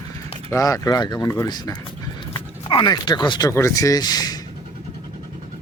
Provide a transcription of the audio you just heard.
রাখ রাখ, এমন করিস না, অনেকটা কষ্ট করেছিস।